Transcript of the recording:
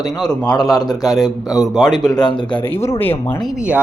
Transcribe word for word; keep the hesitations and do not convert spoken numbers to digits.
பார்த்தீங்கன்னா ஒரு மாடலாக இருந்திருக்காரு, ஒரு பாடி பில்டராக இருந்திருக்காரு. இவருடைய மனைவி யார்?